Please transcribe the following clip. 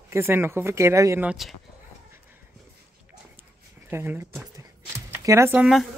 Que se enojó porque era bien noche. Trayendo el pastel. ¿Qué horas son, ma?